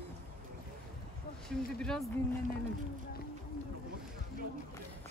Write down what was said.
Şimdi biraz dinlenelim.